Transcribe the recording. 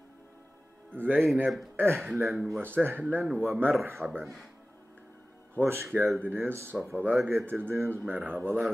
Zeynep ehlen ve sehlen ve merhaben. Hoş geldiniz, safalar getirdiniz, merhabalar.